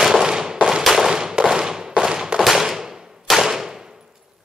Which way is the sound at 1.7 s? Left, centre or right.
Centre.